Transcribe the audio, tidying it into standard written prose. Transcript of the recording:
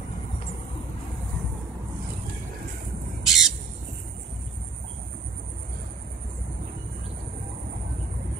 (no speech)